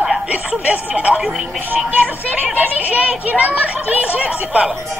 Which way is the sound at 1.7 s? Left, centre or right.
Right.